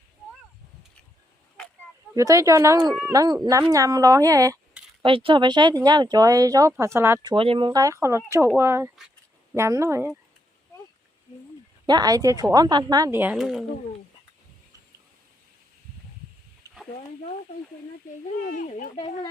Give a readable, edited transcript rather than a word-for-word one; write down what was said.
Yuav tau ib co nab nyam los thiab. Pais txog pais saib tias nyab cov zaub phav xas las tshuav ces mus nqa ib qho los tsaug ua nyam noj. Nyab aiv tias tshuav ob nta hnab diam.